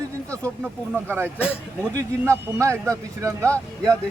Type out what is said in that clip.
मोदीजींचं स्वप्न पूर्ण करायचंय. मोदीजींना पुन्हा एकदा तिसऱ्यांदा या देशात.